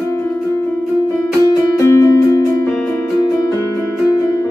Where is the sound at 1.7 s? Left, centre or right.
Left.